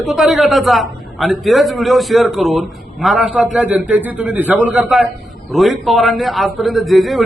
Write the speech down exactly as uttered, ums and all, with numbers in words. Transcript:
तुतारी गटाचा. आणि तेच व्हिडिओ शेअर करून महाराष्ट्रातल्या जनतेची तुम्ही दिशाभूल करताय. रोहित पवारांनी आजपर्यंत जे जे.